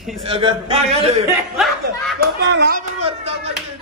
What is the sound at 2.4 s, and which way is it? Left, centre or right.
Speech, right.